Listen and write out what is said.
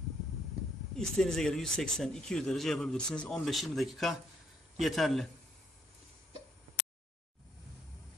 İsteğinize göre 180-200 derece yapabilirsiniz. 15-20 dakika yeterli.